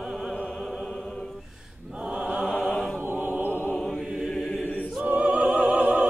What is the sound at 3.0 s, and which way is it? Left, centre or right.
Chant, right.